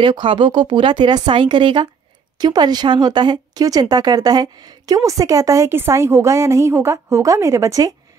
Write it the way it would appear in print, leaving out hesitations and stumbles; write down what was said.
तेरे ख्वाबों को पूरा तेरा साईं करेगा। क्यों परेशान होता है, क्यों चिंता करता है, क्यों मुझसे कहता है कि साईं होगा या नहीं होगा? होगा मेरे बच्चे।